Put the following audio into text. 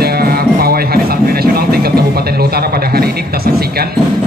Pawai Hari Santri Nasional tingkat Kabupaten Utara pada hari ini kita saksikan.